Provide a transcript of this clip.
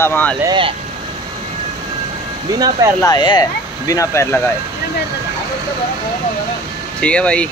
माल है, बिना पैर लाए है, बिना पैर लगाए। ठीक है भाई।